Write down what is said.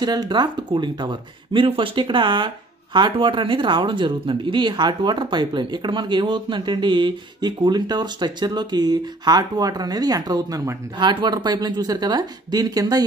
Natural draft cooling tower. మీరు first ఇక్కడ hot water అనేది రావడం జరుగుతుందండి. ఇది hot water pipe line. ఇక్కడ మనకి ఏమవుతుందంటే అండి, ఈ కూలింగ్ టవర్ స్ట్రక్చర్లోకి హాట్ వాటర్ అనేది ఎంటర్ అవుతుంది అనమాట. Hot water pipe line చూసారు కదా, దీని కింద.